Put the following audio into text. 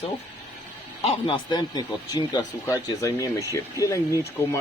A w następnych odcinkach, słuchajcie, zajmiemy się pielęgniczką.